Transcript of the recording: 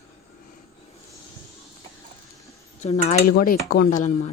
చూడండి, ఆయిల్ కూడా ఎక్కువ ఉండాలన్నమాట.